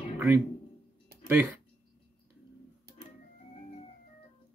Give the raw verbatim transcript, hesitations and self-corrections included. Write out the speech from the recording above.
Green Big.